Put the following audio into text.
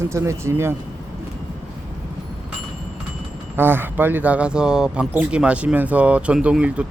튼튼해지면 빨리 나가서 방 공기 마시면서 전동휠도.